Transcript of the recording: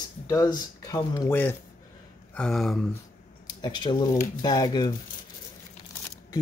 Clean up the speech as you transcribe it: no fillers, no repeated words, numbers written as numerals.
Does come with extra little bag of